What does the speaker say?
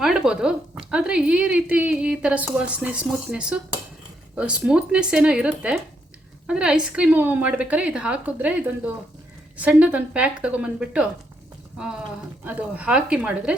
ಮಾಡ್ಬೋದು. ಆದರೆ ಈ ರೀತಿ ಈ ಥರ ಸುವಾಸನೆ, ಸ್ಮೂತ್ನೆಸ್ ಏನೋ ಇರುತ್ತೆ. ಆದರೆ ಐಸ್ ಕ್ರೀಮು ಮಾಡ್ಬೇಕಾದ್ರೆ ಇದು ಹಾಕಿದ್ರೆ, ಇದೊಂದು ಸಣ್ಣದೊಂದು ಪ್ಯಾಕ್ ತೊಗೊಂಬಂದ್ಬಿಟ್ಟು ಅದು ಹಾಕಿ ಮಾಡಿದ್ರೆ.